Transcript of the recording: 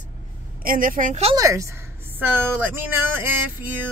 in different colors. So let me know if you